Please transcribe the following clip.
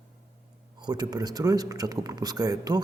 Хоче перестрой, спочатку пропускає то,